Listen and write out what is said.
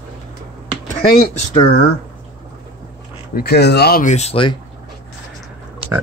Paint stirrer, because obviously that